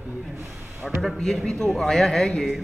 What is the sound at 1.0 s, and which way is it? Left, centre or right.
Speech, centre.